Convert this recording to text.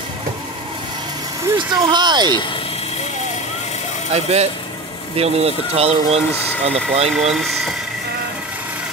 You're so high! I bet they only let the taller ones on the flying ones.